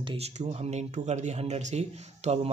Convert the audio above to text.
क्यों हमने इंटू कर दिया 100 से, तो अब।